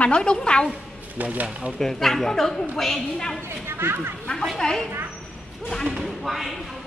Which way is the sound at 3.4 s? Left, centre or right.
Right.